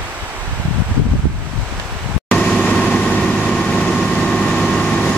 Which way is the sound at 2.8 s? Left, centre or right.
Centre.